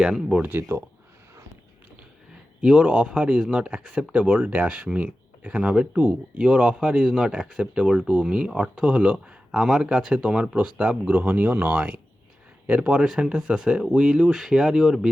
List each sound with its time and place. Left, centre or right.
0.0 s speech: centre
0.4 s speech: right
2.6 s speech: centre